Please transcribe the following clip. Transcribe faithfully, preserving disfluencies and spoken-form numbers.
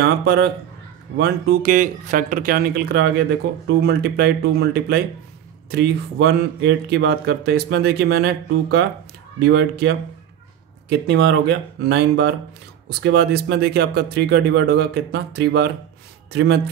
यहाँ पर one two के फैक्टर क्या निकल कर आ गए, देखो two multiply two multiply three one eight की बात करते हैं। इसमें देखिए मैंने टू का डिवाइड किया, कितनी बार हो गया, नाइन बार। उसके बाद इसमें देखिए आपका थ्री का डिवाइड होगा कितना, थ्री बार, थ्री में।